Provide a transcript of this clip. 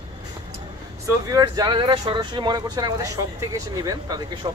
so viewers, যারা যারা সরাসরি মনে করছেন আমাদের শপ থেকে এসে নেবেন, তাদেরকে শপ